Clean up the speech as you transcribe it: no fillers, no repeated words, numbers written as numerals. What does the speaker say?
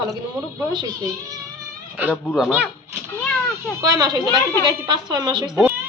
ভালো, কিন্তু মোরগ বয়স হইছে। এটা বুড়া না? কয় মাস হইছে? বাকি থেকে আইছি 5-6 মাস হইছে।